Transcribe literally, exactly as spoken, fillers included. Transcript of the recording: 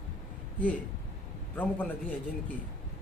ये प्रमुख नदी है जिनकी।